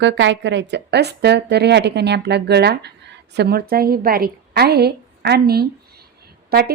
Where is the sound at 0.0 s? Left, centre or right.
Right.